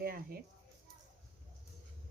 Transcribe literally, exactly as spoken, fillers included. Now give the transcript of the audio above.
आहे.